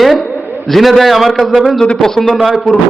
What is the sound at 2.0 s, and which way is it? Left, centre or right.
Speech, centre.